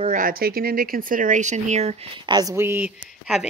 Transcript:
We're taking into consideration here as we have